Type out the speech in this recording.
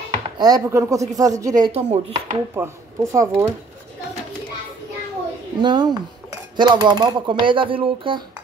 É, porque eu não consegui fazer direito, amor. Desculpa. Por favor. Não. Você lavou a mão pra comer, Davi Luca?